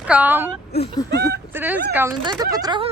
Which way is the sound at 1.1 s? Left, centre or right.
Right.